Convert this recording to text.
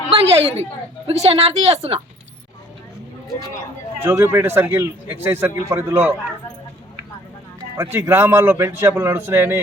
బంద్ చేయండి, మీకు శరణార్థి చేస్తున్నా. జోగిపేట circle excise circle పరిధిలో ప్రతి గ్రామాల్లో బెల్ట్ షాపులు నడుస్తున్నాయని.